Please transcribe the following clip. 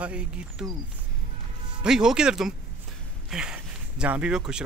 आएगी तू। भाई हो किधर तुम? जहाँ भी हो खुश।